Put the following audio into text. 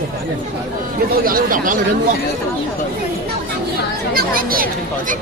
别走远了，我找不着了，人多。